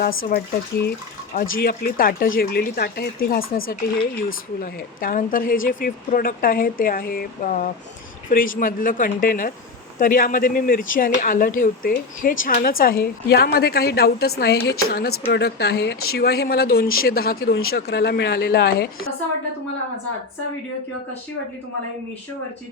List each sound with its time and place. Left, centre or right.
0.3 s speech: left
4.6 s speech: left